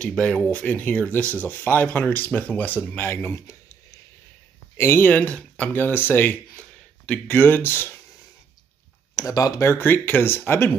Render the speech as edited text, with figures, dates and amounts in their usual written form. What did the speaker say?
Beowulf in here. This is a 500 Smith & Wesson Magnum. And I'm going to say the goods about the Bear Creek, because I've been